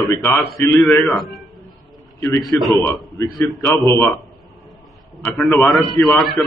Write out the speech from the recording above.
विकासशील ही रहेगा कि विकसित होगा? विकसित कब होगा? अखंड भारत की बात कर।